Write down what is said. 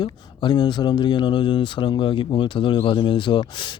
아니면 사람들에게 나눠준 사랑과 기쁨을 되돌려받으면서.